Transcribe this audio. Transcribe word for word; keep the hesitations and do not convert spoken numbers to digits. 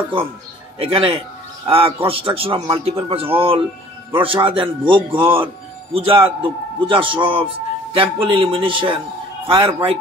রকম এখানে construction of multipurpose hall, Prasad and ভোগ ঘর, পূজা পূজা shops, temple illumination, fire fight.